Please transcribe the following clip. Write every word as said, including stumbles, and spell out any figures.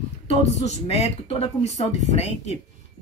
Todos os médicos, toda a comissão de frente.